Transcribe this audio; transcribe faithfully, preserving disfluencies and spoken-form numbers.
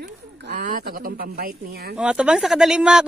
Ah, tagatong pambite niya. Oh, tubang sa kadalima.